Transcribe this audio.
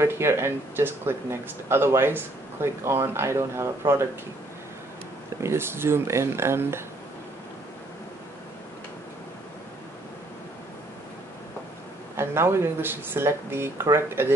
Right here and just click next. Otherwise, click on I don't have a product key. Let me just zoom in and now we're going to select the correct